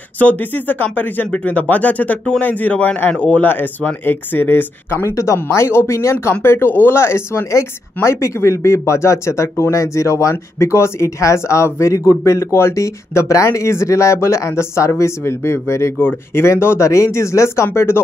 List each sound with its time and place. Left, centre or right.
0.2 s speech: left
10.6 s speech: left
12.7 s speech: left
16.0 s speech: left